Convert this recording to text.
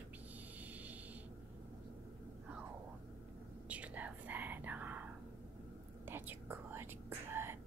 Oh, do you love that, huh? That's a good, good.